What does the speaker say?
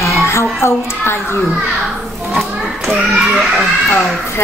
How old are you? I'm 10 years old. Okay.